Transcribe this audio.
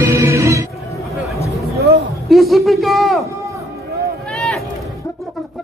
있습니까?